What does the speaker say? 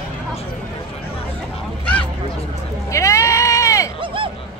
Get it!